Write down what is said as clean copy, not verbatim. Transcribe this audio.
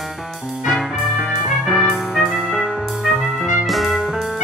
(no speech)